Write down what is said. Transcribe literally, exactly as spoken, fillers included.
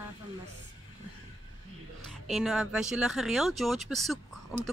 Vermis. En uh, was julle gereeld George besoek om te